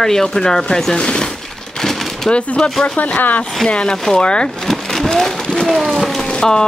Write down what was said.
Already opened our present. So this is what Brooklyn asked Nana for. Oh.